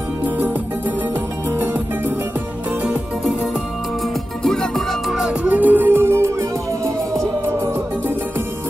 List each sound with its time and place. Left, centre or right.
1.6 s music: right
4.4 s music: centre
5.4 s music: right